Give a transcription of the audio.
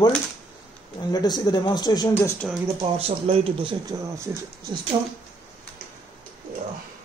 And let us see the demonstration. Just give the power supply to the system. Yeah.